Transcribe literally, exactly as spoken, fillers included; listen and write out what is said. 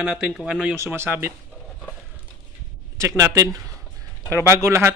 Natin kung ano yung sumasabit. Check natin. Pero bago lahat,